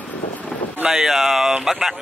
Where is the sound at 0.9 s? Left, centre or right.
Centre.